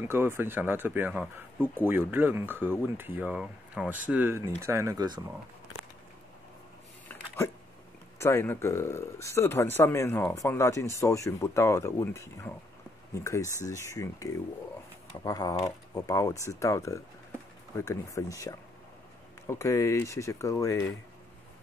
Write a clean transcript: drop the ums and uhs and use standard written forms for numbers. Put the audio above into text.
跟各位分享到这边哈，如果有任何问题哦，是你在那个什么，嘿，在那个社团上面哈，放大镜搜寻不到的问题哈，你可以私讯给我，好不好？我把我知道的会跟你分享。OK，谢谢各位。